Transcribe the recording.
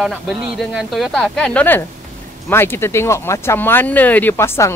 Nak beli dengan Toyota kan, Donald? Mai kita tengok macam mana dia pasang.